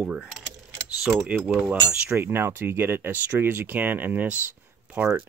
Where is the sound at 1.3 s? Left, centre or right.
Centre.